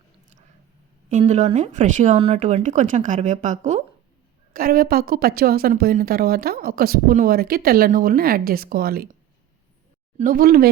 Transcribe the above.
ఇందులోనే ఫ్రెష్గా ఉన్నటువంటి కొంచెం కరివేపాకు పచ్చివాసన పోయిన తర్వాత ఒక స్పూన్ వరకు తెల్ల నువ్వులను యాడ్ చేసుకోవాలి. నువ్వులను.